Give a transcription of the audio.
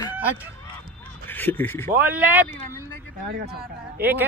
Ball left एक है।